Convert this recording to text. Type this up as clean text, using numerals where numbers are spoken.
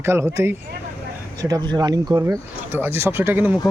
বিকাল হতেই সেটা রানিং করবে। তো আজকে সব সেটা কিন্তু মুখ।